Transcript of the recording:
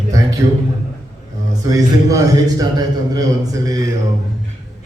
Thank you. So ಈ cinema ಹೇಗೆ start ಆಯ್ತು ಅಂದರೆ, ಒಂದ್ಸಲಿ.